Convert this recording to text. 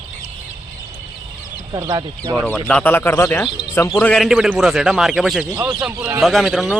करतात. बरोबर, दाताला करतात या. संपूर्ण गॅरंटी भेटेल पुरा सेट मार्के बशाची. हो, संपूर्ण. बघा मित्रांनो.